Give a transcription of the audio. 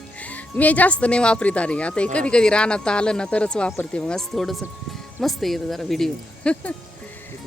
मी जास्त नाही वापरीत. अरे, आता हे कधी कधी रानात आलं ना तरच वापरते. मग असं थोडंसं मस्त येतं जरा व्हिडिओ.